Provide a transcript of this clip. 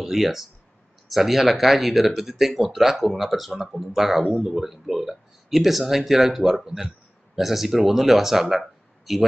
Días. Salís a la calle y de repente te encontrás con una persona, con un vagabundo, por ejemplo, ¿verdad? Y empezás a interactuar con él. Me hace así, pero vos no le vas a hablar. Y bueno,